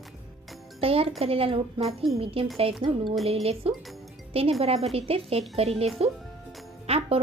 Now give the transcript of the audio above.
તૈયાર કરેલા લોટમાંથી મીડિયમ સાઇઝનો લુવો લઈ લેશું. તેને બરાબર રીતે સેટ કરી લેશું. આ.